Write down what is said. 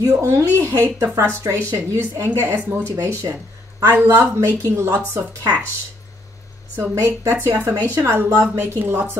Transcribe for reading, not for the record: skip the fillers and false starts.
You only hate the frustration. Use anger as motivation. I love making lots of cash. So that's your affirmation. I love making lots